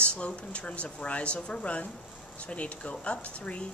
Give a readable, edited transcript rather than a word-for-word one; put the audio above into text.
Slope in terms of rise over run, so I need to go up 3.